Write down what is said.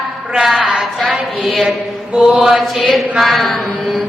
ราชกิจบูชิดมั่น